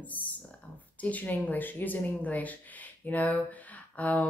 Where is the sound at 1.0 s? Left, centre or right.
Left.